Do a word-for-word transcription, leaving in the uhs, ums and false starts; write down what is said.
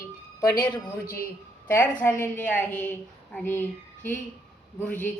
पनीर भुर्जी तयार झालेली आहे आणि ही भुर्जी.